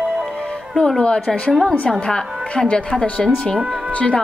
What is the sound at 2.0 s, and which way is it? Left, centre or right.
Speech, left.